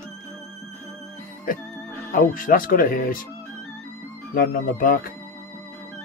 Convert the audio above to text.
Ouch, that's got to hurt. Landing on the back.